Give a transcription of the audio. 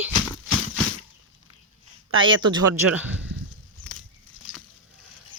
তাই এত ঝরঝরা।